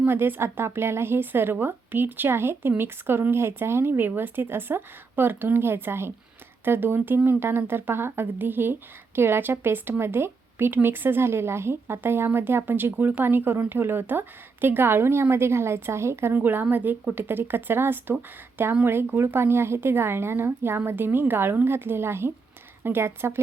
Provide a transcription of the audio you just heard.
मध्येच आता आपल्याला हे सर्व पीठ जे आहे ते मिक्स करून घ्यायचं आहे आणि व्यवस्थित असं परतून घ्यायचं आहे. तर 2-3 मिनटानंतर पहा, अगदी हे केळाच्या पेस्टमध्ये पीठ मिक्स झालेलं आहे. आता यामध्ये आपण जे गूळ पाणी करून ठेवलं होतं ते गाळून यामध्ये घालायचं आहे, कारण गुळामध्ये कुठेतरी कचरा असतो, त्यामुळे गूळ पाणी आहे ते गाळण्यानं यामध्ये मी गाळून घातलेलं आहे. गॅसचा